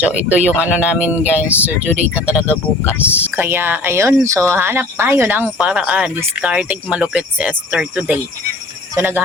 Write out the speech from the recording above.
So ito yung ano namin, guys. So due date na talaga bukas. Kaya ayun, so hanap tayo ng paraan. Discarding malupit si Esther today. So.